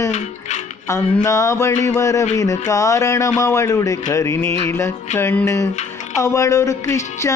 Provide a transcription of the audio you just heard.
അന്നാവളി വരവിന് കാരണമവളുടെ കരിനീല കണ്ണ്. അവളൊരു ക്രിസ്ത്യ.